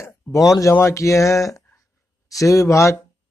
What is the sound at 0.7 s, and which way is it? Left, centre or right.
Speech, left.